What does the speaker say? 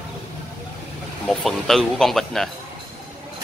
1/4 của con vịt nè.